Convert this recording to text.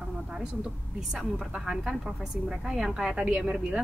Notaris untuk bisa mempertahankan profesi mereka yang kayak tadi Emer bilang.